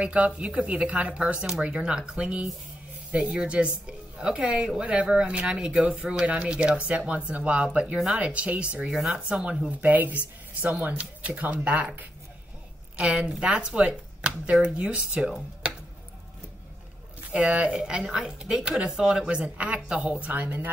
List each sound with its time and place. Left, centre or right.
0.0 s a woman's voice: centre
17.3 s a woman's voice: centre